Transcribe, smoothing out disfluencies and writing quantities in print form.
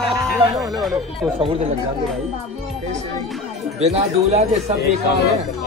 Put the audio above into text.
Hello hello, तो सबूर तो लग जाते भाई, बिना दूल्हा के सब बेकार है।